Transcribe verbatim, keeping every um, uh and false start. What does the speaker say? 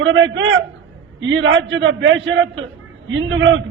ಕೊಡಬೇಕು. ಈ ರಾಜ್ಯದ ಬೇಷರತ್ ಹಿಂದೂಗಳ.